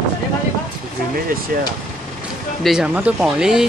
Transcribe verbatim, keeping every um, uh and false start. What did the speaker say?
Je mets les siens. Deuxièmement, tu prends les.